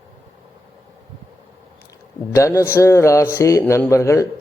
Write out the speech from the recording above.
தனுசு ராசி நண்பர்கள்.